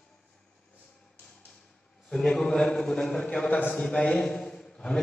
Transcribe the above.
शून्य को गुणनफल क्या होता है? C by ए। तो हमें।